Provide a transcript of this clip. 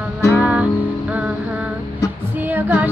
Lá, aham. Se eu gosto.